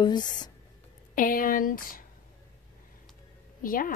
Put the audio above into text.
And yeah.